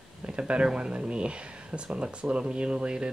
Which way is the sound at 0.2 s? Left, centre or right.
Right.